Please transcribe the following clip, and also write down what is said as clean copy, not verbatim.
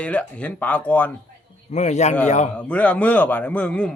แล้วเห็นปลาก่อน มืออย่างเดียว มือบาดนี้มืองุ้ม